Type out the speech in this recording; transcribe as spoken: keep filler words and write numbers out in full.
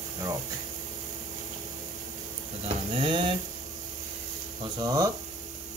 이렇게. 그 다음에 버섯.